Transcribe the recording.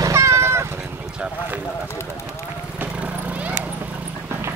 Channel aturin ucap terima kasih banyak.